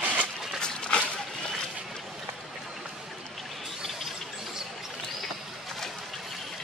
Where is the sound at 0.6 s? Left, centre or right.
Left.